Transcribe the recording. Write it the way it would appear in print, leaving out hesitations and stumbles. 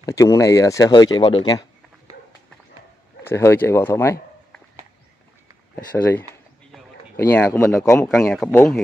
Nói chung cái này xe hơi chạy vào được nha. Xe hơi chạy vào thoải mái. Sorry. Ở nhà của mình là có một căn nhà cấp 4 hiện.